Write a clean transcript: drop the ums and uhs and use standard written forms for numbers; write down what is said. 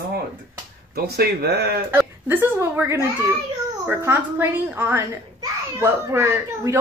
No, don't say that. Oh, this is what we're gonna do. We're contemplating on what we don't.